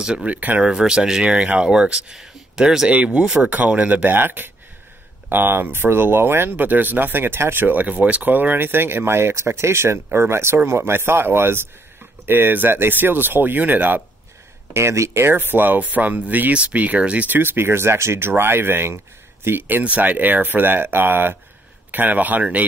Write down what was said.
Kind of reverse engineering how it works. There's a woofer cone in the back for the low end, but there's nothing attached to it, like a voice coil or anything. And my expectation, or my sort of what my thought was, is that they sealed this whole unit up, and the airflow from these speakers, these two speakers, is actually driving the inside air for that kind of 180